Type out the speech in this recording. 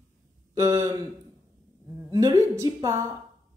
Ne lui dis pas.